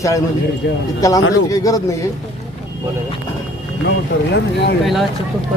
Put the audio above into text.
शाळेमध्ये इतक्या लांब जायची काही गरज नाही आहे. कैलास चतुर्थ.